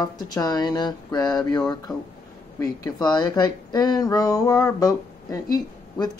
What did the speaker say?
Off to China, grab your coat. We can fly a kite and row our boat and eat with.